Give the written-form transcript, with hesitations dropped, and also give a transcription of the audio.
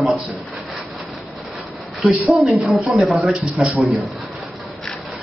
То есть полная информационная прозрачность нашего мира.